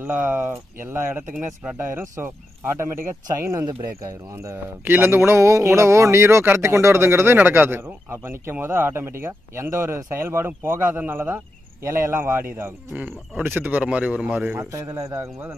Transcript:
எல்லா இடத்துக்குமே ஸ்ப்ரெட் ஆயிரும். ஸோ ஆட்டோமேட்டிக்காக செயின் வந்து பிரேக் ஆயிரும். அந்த கீழேருந்து உணவோ நீரோ கடத்தி கொண்டு வரதுங்கிறது நடக்காது. அப்போ நிற்கும் போது ஆட்டோமேட்டிக்காக எந்த ஒரு செயல்பாடும் போகாதனால தான் இலையெல்லாம் வாடி இதாகும். அப்படி செத்து போகிற மாதிரி ஒரு மாதிரி. மற்ற இதில் இதாகும்போது.